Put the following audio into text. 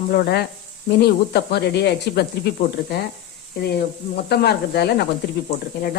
நம்மளோட mini uttapam ready ஆகிடுச்சு. இப்போ திருப்பி போட்டிருக்கேன். இது மொத்தமாக இருக்கிறதால நான் கொஞ்சம் திருப்பி போட்டிருக்கேன். இல்லாட்டா.